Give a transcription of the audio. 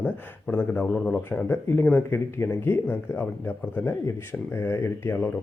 ഇവിടെ നിങ്ങൾക്ക് ഡൗൺലോഡ് എന്നുള്ള ഓപ്ഷൻ ഉണ്ട്. ഇല്ലെങ്കിൽ നിങ്ങൾക്ക് എഡിറ്റ് ചെയ്യണമെങ്കിൽ നിങ്ങൾക്ക് അതിന്റെ അപ്പുറത്ത് തന്നെ എഡിറ്റ് ചെയ്യാനുള്ള ഒരു